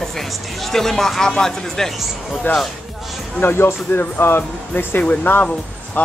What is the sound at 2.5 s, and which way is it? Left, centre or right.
Speech, left.